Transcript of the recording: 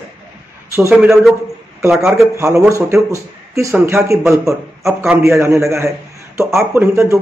Social media में जो कलाकार के फॉलोअर्स होते हैं उसकी संख्या के बल पर अब काम दिया जाने लगा है। तो आपको नहीं था जो।